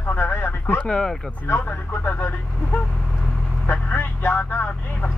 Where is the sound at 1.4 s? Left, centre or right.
Left.